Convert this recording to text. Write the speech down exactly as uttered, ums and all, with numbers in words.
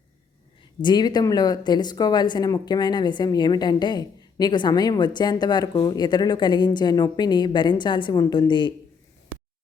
జీవితంలో తెలుసుకోవాల్సిన ముఖ్యమైన విషయం ఏమిటంటే నీకు సమయం వచ్చేంత వరకు ఇతరులు కలిగించే నొప్పిని భరించాల్సి ఉంటుంది.